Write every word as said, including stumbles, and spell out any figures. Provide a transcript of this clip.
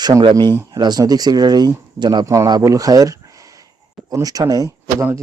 সংগ্রামী রাজনৈতিক সেক্রেটারি জনাব মাওলানা আবুল খায়ের। অনুষ্ঠানে প্রধান অতিথি।